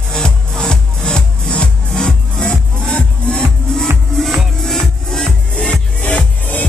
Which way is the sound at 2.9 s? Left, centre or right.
Left.